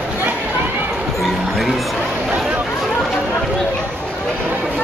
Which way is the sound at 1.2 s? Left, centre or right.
Centre.